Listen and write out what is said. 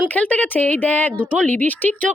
খেলতে গেছে। এই দেখ দুটো লিপস্টিক চোখ।